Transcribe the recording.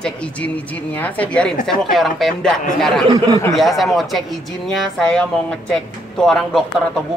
Cek izin-izinnya, saya biarin, saya mau kayak orang Pemda sekarang. Ya, saya mau cek izinnya, saya mau ngecek tuh orang dokter atau bukan.